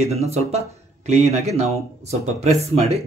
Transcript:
ಇದನ್ನು ಸ್ವಲ್ಪ ಕ್ಲೀನಾಗಿ ನಾವು ಸ್ವಲ್ಪ ಪ್ರೆಸ್ ಮಾಡಿ.